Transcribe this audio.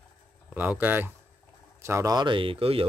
Là ok. Sau đó thì cứ giữ.